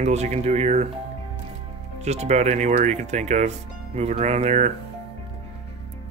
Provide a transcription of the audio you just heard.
Angles you can do here, just about anywhere you can think of. Move it around there.